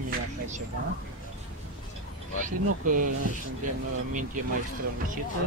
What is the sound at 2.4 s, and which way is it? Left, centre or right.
Speech, right.